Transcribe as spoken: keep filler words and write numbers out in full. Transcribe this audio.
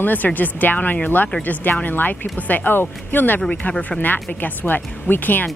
Illness or just down on your luck or just down in life, people say, oh, you'll never recover from that. But guess what? We can.